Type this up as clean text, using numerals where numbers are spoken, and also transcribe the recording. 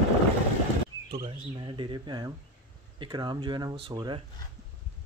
तो गाइस मैं डेरे पे आया हूँ, इकराम जो है ना वो सो रहा है।